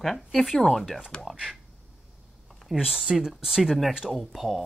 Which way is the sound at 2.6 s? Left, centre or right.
Centre.